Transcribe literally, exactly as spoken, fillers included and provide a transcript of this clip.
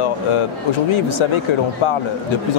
Alors, euh, aujourd'hui, vous savez que l'on parle de plus